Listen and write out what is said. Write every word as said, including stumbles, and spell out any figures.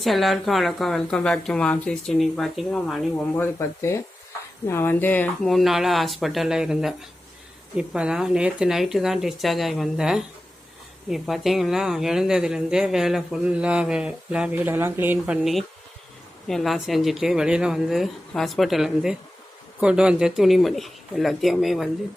எல்லாருக்கும் வணக்கம். Welcome back to Mom Sixty. இன்றைக்கி பார்த்தீங்கன்னா மணி ஒம்பது பத்து. நான் வந்து மூணு நாளாக ஹாஸ்பிட்டலில் இருந்தேன். இப்போ தான் நேற்று நைட்டு தான் டிஸ்சார்ஜ் ஆகி வந்தேன். இப்போ பார்த்தீங்கன்னா எழுந்ததுலேருந்தே வேலை ஃபுல்லாக வே எல்லாம் வீடெல்லாம் க்ளீன் பண்ணி எல்லாம் செஞ்சுட்டு வெளியில் வந்து ஹாஸ்பிட்டல்லேருந்து கொண்டு வந்த துணிமணி எல்லாத்தையுமே வந்து.